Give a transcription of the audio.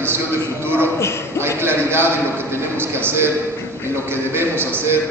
Visión de futuro, hay claridad en lo que tenemos que hacer, en lo que debemos hacer.